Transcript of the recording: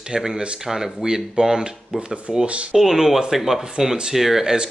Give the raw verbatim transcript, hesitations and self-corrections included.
Having this kind of weird bond with the Force. All in all, I think my performance here as